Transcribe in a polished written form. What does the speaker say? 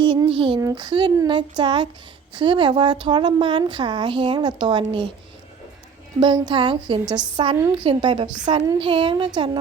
นหินขึ้นนะจ๊ะ คือแบบว่าทรมานขาแฮงละตอนนี้ เบิ่งทางขึ้นจะชันขึ้นไปแบบชันแฮงเนาะจ้ะเนาะ